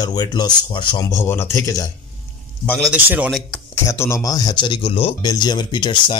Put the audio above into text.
Weight loss হওয়ার সম্ভাবনা থেকে যায়। বাংলাদেশের অনেক খ্যাতনামা হ্যাচারিগুলো বেলজিয়ামের পিটারসাইম।